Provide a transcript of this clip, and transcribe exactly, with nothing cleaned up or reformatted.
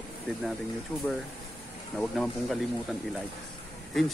Kapatid nating YouTuber na huwag naman pong kalimutan i-like and